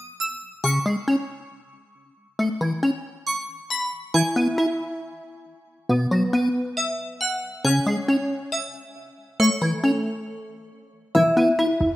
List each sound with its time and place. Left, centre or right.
0.2 s music: centre
2.3 s music: centre
5.9 s music: centre
8.2 s music: centre
9.4 s music: centre
11.1 s music: centre